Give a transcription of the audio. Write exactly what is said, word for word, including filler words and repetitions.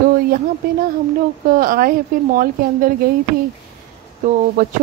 तो यहाँ पे ना हम लोग आए हैं, फिर मॉल के अंदर गई थी तो बच्चों।